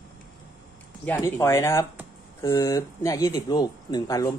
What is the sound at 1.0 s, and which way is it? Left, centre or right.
Speech, centre.